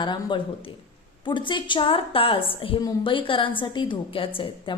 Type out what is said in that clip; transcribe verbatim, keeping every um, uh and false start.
तारांबळ होते. पुढचे चार तास हे मुंबईकरांसाठी धोक्याचे आहेत.